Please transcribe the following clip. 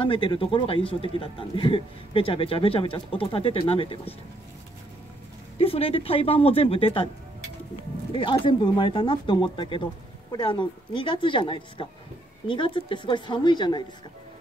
舐めてるところが印象的だったんで、べちゃべちゃべちゃべちゃ音立てて舐めてました。で、それで胎盤も全部出た。で、あ、全部生まれたなって思ったけど、これ2月じゃないですか。2月ってすごい寒いじゃないですか。